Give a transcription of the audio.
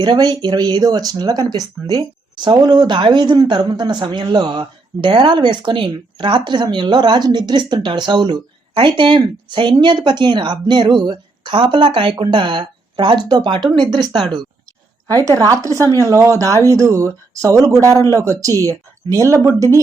20, 25 వచనంలో కనిపిస్తుంది. సౌలు దావీదును తరుముతున్న సమయంలో డేరాలు వేసుకొని రాత్రి సమయంలో రాజు నిద్రిస్తుంటాడు సౌలు. అయితే సైన్యాధిపతి అయిన అబ్నేరు కాపలా కాయకుండా రాజుతో పాటు నిద్రిస్తాడు. అయితే రాత్రి సమయంలో దావీదు సౌలు గుడారంలోకి వచ్చి నీళ్ల బుడ్డిని